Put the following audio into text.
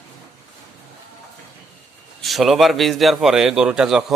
16 বার বীজ দেওয়ার পরে গরুটা যখন